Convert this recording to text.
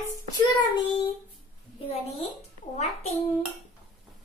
చూడండి, ఇవన్నీ వాటింగ్.